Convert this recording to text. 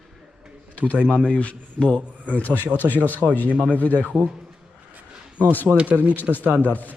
Tutaj mamy już, bo o co się rozchodzi, nie mamy wydechu. No, osłony termiczne standard.